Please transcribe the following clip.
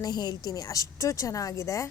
ಹೇಳ್ತೀನಿ, ಅಷ್ಟು ಚೆನ್ನಾಗಿದೆ.